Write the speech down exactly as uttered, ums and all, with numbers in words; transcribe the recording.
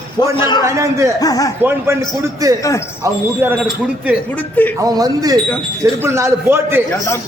Phone number அண்ணாந்து phone பண்ணி கொடுத்து, அவன் வீட்டுக்காரங்கிட்ட கொடுத்து கொடுத்து அவன் வந்து செருப்புல நாலு போட்டு. ஏன்டா?